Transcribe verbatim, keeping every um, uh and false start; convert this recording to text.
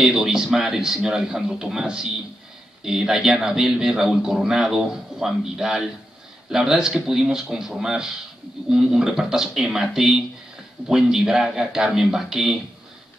Dorismar, el señor Alejandro Tomasi, eh, Dayana Belve, Raúl Coronado, Juan Vidal. La verdad es que pudimos conformar un, un repartazo, Emate, Wendy Braga, Carmen Baqué.